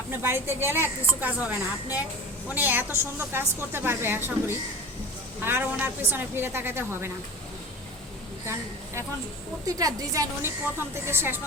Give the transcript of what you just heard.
আপনি বাড়িতে গেলে কিছু কাজ হবে না, উনি এত সুন্দর কাজ করতে পারবে আশা করি, আর ওনার পিছনে ফিরে তাকাতে হবে না। কারণ এখন প্রতিটা ডিজাইন উনি প্রথম থেকে শেষ।